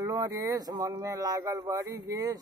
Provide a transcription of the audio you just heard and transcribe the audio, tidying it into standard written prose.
Race मन में लागल बड़ी बेस।